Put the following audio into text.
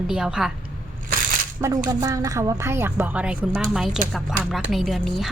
เดียวค่ะ มาดูกันบ้างนะคะว่าไพ่อยากบอกอะไรคุณบ้างไหมเกี่ยวกับความรักในเดือนนี้ค่ะ